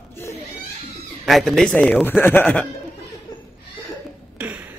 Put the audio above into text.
Ai tinh lý sẽ hiểu.